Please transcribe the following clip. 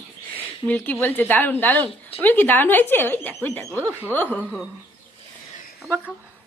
Milky বলছে দারুণ দারুণ। মিল্কি দারুণ হয়েছে। ওই দেখো, ওই দেখো, হো হো হো, আবার খাও।